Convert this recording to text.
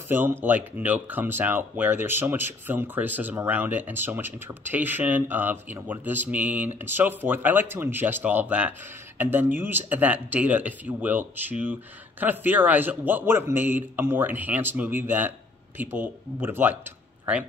Film like Nope comes out where there's so much film criticism around it and so much interpretation of, you know, what did this mean and so forth. I like to ingest all of that and then use that data, if you will, to kind of theorize what would have made a more enhanced movie that people would have liked, right?